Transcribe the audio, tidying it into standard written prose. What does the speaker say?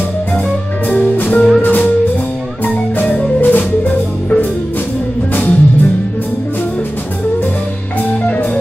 (no speech)